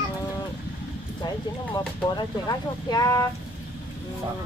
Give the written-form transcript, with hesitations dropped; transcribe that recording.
Chạy chỉ nó một bộ ra chỉ cái cho thia.